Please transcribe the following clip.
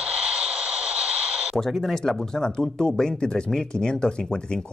Pues aquí tenéis la puntuación de Antutu, 23.555.